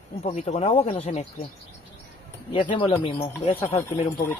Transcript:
Un poquito con agua que no se mezcle. Y hacemos lo mismo. Voy a chafar primero un poquito.